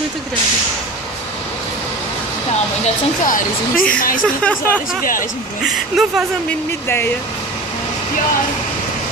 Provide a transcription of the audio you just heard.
Muito grande. Calma, ainda são que horas? A gente tem mais quantas horas de viagem, Bruno? Não faço a mínima ideia. Pior.